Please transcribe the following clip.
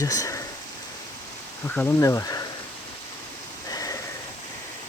Bakalım ne var.